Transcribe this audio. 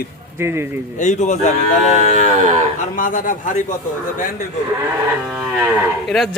জি জি জি জি। এই ইউটিউবে যাবে তাহলে। আর মাজাটা ভারী কত, যে ব্যান্ডের গরু। এটা।